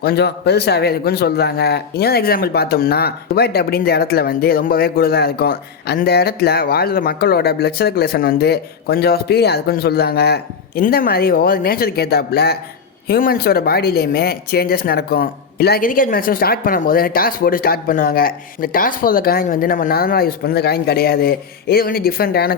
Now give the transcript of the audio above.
கொஞ்சம் பெருசாகவே இருக்குன்னு சொல்கிறாங்க. இன்னொரு எக்ஸாம்பிள் பார்த்தோம்னா, திபெத் அப்படின்ற இடத்துல வந்து ரொம்பவே குளிராக இருக்கும். அந்த இடத்துல வாழ்கிற மக்களோட பிளட் சர்க்குலேஷன் வந்து கொஞ்சம் ஸ்பீடாக இருக்குன்னு சொல்கிறாங்க. இந்த மாதிரி ஒவ்வொரு நேச்சருக்கு ஏற்றாப்புல ஹியூமன்ஸோட பாடியிலையுமே சேஞ்சஸ் நடக்கும். எல்லா கிரிக்கெட் மேட்சும் ஸ்டார்ட் பண்ணும்போது டாஸ் போட்டு ஸ்டார்ட் பண்ணுவாங்க. இந்த டாஸ் போடுற காயின் வந்து நம்ம நார்மலாக யூஸ் பண்ணுற காயின் கிடையாது. இது வந்து டிஃப்ரெண்ட்டான.